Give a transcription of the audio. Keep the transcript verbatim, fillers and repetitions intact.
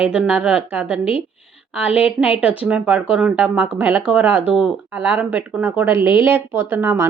ఐదున్నర కాదండి, late night వచ్చి మేము పడుకొని ఉంటాం, మాకు మెలకువ రాదు, అలారం పెట్టుకున్నా కూడా లేలేకపోతున్నాం.